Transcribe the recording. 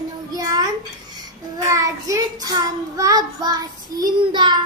Մանուկյան, Rajasthan-ва বাসিন্দা।